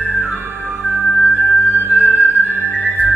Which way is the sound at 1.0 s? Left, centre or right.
Left.